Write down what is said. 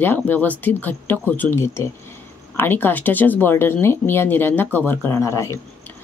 व्यवस्थित घट्ट खोचून घेते आणि काष्टाच्याच बॉर्डरने मी या निऱ्यांना कव्हर करणार आहे.